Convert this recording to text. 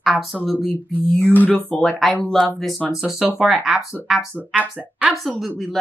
Absolutely beautiful. Like, I love this one. So far, I absolutely, absolutely, absolutely, absolutely love.